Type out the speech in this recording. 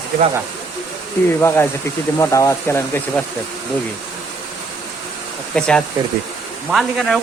ते बघा, टीव्ही बघायसाठी किती मोठा आवाज केला आणि कशी बसतात दोघी, कशी हात करते. मालिका नाही.